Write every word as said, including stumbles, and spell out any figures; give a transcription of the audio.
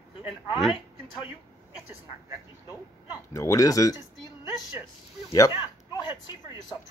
And I can tell you, it is not yucky. No? No. No, it isn't. It is delicious. Yep. Yeah, go ahead, see for yourself.